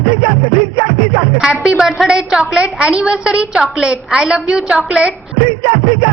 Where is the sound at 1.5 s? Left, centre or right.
Centre.